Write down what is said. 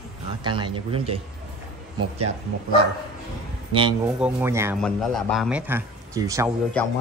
Đó, căn này nha cô chú anh chị, một trệt một lầu. Ngang của ngôi nhà mình đó là 3 m ha, chiều sâu vô trong.